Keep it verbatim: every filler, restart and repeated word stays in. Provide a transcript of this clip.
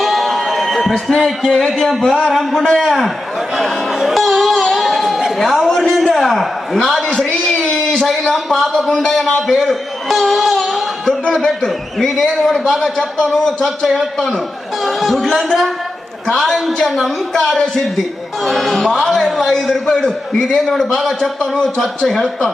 ಪ್ರಶ್ನೆ ಕೇಳ್ತೀಯಪ್ಪ ರಾಮಕೊಂಡಯ್ಯ? ಯಾವ ಊರಿನಿಂದ? నాది శ్రీశైలం పాపగుండయ్య నా పేరు. దుడ్డులు పెట్టు, మీదేదో ఒకటి బాగా చెప్తాను, చర్చ ಹೇಳ್ತಾను. ದುಡ್ಲಂದ್ರ? ಕಾಂಚನಂ ಕಾರ್ಯಸಿದ್ಧಿ. ಬಾಳ ಇಲ್ಲ, ಐದು ರೂಪಾಯಿ ಇಡು. ನೀದೇನು ನೋಡಿ బాగా చెప్తాను, చర్చ ಹೇಳ್ತಾను.